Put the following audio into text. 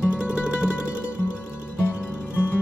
(no speech)